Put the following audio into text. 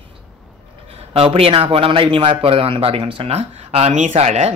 இப்படி நான் போனோம்னா யூனிமார்க் போகிறது வந்து பார்த்தீங்கன்னு சொன்னால் மீசாலை.